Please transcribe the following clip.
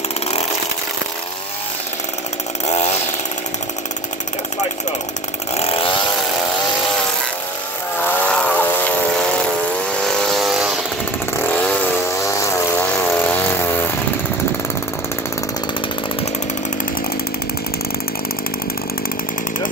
Just like so.